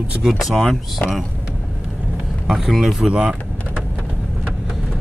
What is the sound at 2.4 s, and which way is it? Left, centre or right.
Speech, centre.